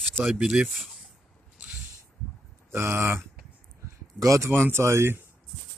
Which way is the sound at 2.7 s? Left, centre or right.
Right.